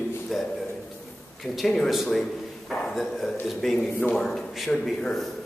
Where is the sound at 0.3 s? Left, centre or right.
Centre.